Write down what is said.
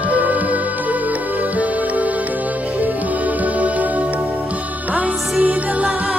I see the light.